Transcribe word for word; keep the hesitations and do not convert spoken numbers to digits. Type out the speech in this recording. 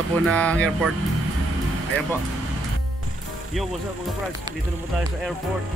Po ng airport. Ayan po. Yo, what's up mga brads? Dito na po tayo sa airport.